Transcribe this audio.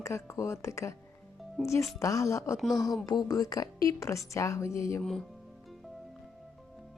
Котика, дістала одного бублика і простягує йому.